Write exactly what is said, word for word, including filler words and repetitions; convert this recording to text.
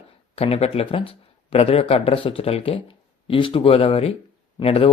కన్నెపెట్టలే friends. Brother యొక్క address వచ్చేటలకి east Godavari, Nidadavolu.